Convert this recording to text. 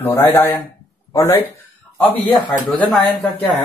Chloride ion. Alright, अब ये hydrogen ion का क्या है?